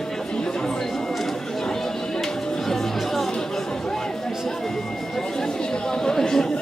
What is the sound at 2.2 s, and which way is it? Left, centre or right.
Music, centre.